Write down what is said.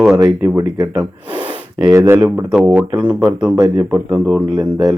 Variety വെടിക്കെട്ടാണ്. ഏതായാലും ഇവിടുത്തെ ഹോട്ടലൊന്നും പുറത്തൊന്നും പരിചയപ്പെടുത്താൻ തോന്നുന്നില്ല. എന്തായാലും.